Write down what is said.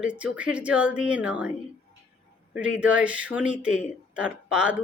চোখের জল দিয়ে নয়, হৃদয় শোণিতে তার পাদ।